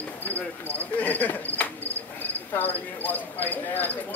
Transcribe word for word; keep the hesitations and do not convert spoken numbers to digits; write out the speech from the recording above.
Do better tomorrow. The power unit wasn't quite there. I think.